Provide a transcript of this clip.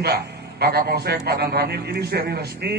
Pak Kapolsek, Pak Danramil, ini seri resmi.